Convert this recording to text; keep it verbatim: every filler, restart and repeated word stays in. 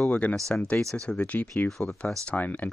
We're gonna send data to the G P U for the first time and